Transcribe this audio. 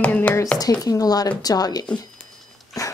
In there is taking a lot of jogging.